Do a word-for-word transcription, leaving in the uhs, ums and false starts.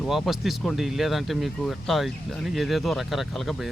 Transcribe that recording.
వాపస్ తీసుకోండి, లేదంటే మీకు ఎట్టా అని ఏదేదో రకరకాలుగా.